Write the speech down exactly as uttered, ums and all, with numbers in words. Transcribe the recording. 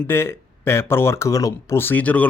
Paper വർക്കുകളും പ്രൊസീജിയറുകളും.